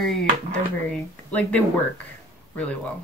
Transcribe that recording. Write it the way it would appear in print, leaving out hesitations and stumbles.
They're very, like, they work really well.